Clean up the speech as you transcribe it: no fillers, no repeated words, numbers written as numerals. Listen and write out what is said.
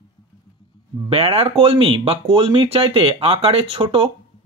বেড়ার কলমি বা কলমির চাইতে আকারে ছোট।